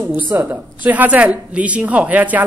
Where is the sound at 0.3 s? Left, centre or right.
Right.